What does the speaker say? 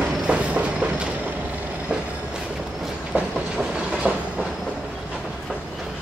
(no speech)